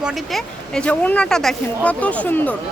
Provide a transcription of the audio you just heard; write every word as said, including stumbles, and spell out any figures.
বডিতে। এই যে ওড়নাটা দেখেন কত সুন্দর।